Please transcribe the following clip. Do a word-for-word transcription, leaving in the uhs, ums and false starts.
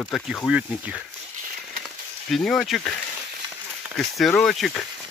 Вот таких уютненьких пенечек, костерочек.